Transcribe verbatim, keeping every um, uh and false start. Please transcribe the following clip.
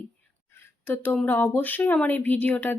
তো তোমরা অবশ্যই আমার এই ভিডিওটা।